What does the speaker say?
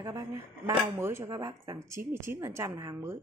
Các bác nhé, bao mới cho các bác rằng 99% là hàng mới.